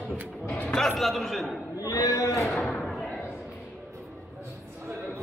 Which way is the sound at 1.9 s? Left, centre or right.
Left.